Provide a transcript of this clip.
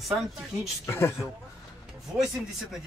Сантехнический узел. 80 на